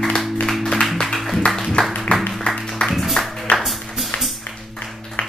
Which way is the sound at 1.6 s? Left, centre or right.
Centre.